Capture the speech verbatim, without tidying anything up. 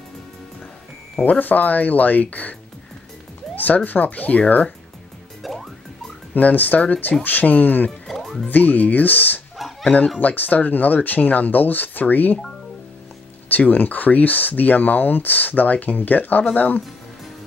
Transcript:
What if I, like, started from up here, and then started to chain these, and then, like, started another chain on those three to increase the amount that I can get out of them?